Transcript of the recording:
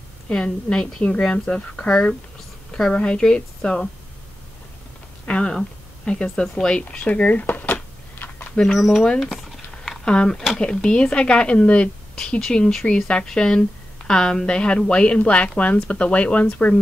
And 19 grams of carbs, carbohydrates, so I don't know. I guess that's light sugar, the normal ones. Okay, these I got in the teaching tree section. They had white and black ones, but the white ones were